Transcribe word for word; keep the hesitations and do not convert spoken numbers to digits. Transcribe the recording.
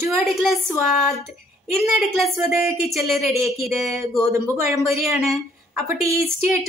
To അടുക്കള സ്വാദ്. ഇന്ന് അടുക്കള സ്വാദ് കിച്ചണിൽ റെഡിയാക്കിയത് ഗോതമ്പ് പഴംപൊരിയാണ്. അപ്പോൾ ടേസ്റ്റി ആയിട്ട്.